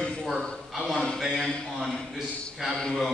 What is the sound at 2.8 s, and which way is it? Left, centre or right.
Speech, centre.